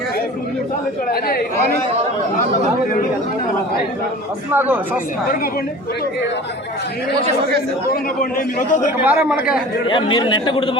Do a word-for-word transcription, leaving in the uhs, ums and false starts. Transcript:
మీరు నెట్టకూడదు.